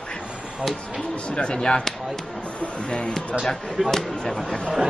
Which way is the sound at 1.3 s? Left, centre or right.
Left.